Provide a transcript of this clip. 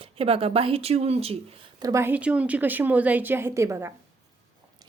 हे बघा, बाहीची उंची, तर बाहीची उंची कशी मोजायची आहे ते बघा.